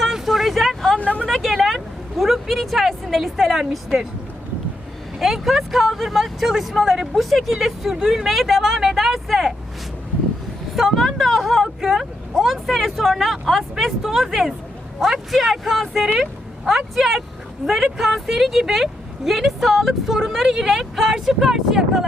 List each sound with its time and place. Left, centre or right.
0.0 s a sound: centre
0.9 s vehicle: left
1.3 s vehicle: centre
5.2 s speech: centre
10.8 s speech: centre